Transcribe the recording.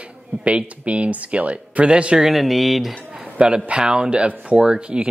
Baked bean skillet. For this, you're gonna need about a pound of pork. You